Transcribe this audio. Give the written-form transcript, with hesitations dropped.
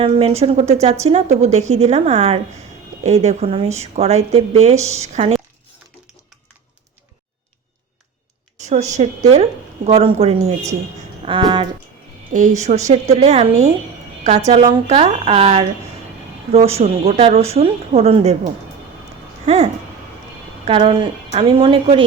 Mention করতে চাচ্ছি না, তবু দেখিয়ে দিলাম। আর এই দেখুন, আমি কড়াইতে বেশ খানিক সর্ষের তেল গরম করে নিয়েছি। আর এই সর্ষের তেলে আমি কাঁচা লঙ্কা আর রসুন, গোটা রসুন ফোড়ন দেব। হ্যাঁ, কারণ আমি মনে করি।